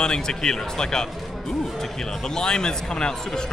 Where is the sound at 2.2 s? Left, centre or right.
Centre.